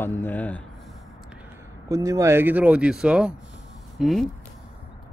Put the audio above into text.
왔네. 꽃님아, 애기들 어디 있어? 응?